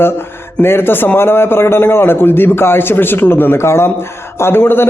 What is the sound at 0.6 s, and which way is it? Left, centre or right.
A man's voice, left.